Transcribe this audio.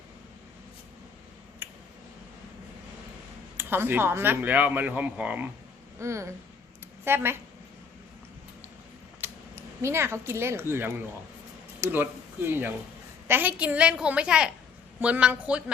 หอมหอมๆนะ ชิมแล้วมันหอมหอม อืมแซ่บไหมมีหน้าเขากินเล่น คือหยังหรอคือรสคือหยัง แต่ให้กินเล่นคงไม่ใช่ เหมือนมังคุด